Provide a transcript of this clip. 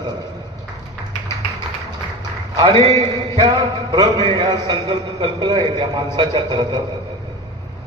आणि ह्या भ्रम आहे, ह्या संकल्प कल्पना आहेत या माणसाच्या खरं तर.